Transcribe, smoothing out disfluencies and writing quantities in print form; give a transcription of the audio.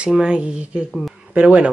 Y que... Pero bueno.